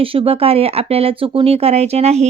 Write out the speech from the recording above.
शुभ कार्य आपल्याला चुकूनही करायचे नाही.